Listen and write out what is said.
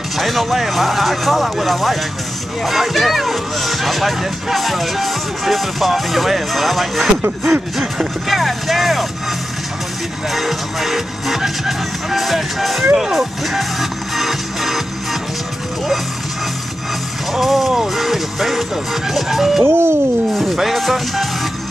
I ain't no lame. I call out what I like. I like that. I like that. Still finna fall off in your ass, but I like that. God damn! I want to be in the background. I'm right here. I'm in the background. Oh, this nigga finger something. Ooh. Finger something?